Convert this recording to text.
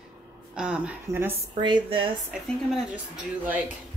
I'm gonna spray this. I think I'm gonna just do like